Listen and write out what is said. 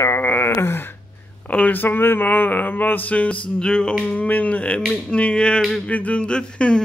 Alexander, hva syns du om mitt nye vidunder?